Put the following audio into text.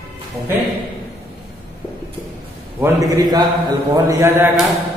Okay, 1 degree का alcohol लिया जाएगा।